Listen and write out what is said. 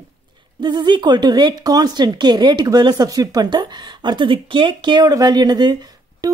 This is equal to rate constant K, ரேட்டுக்கு பதிலாக substitute பண்ணிட்டேன். அடுத்தது கே, கேவோட வேல்யூ என்னது?